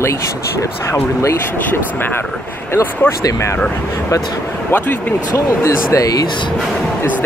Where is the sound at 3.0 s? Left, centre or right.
Left.